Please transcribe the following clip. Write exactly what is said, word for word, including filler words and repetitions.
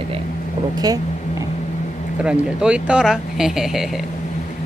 네, 그렇게 그런 일도 있더라.